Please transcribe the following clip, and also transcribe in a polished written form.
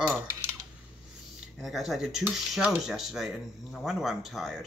Oh. And like I said, I did 2 shows yesterday, and no wonder why I'm tired.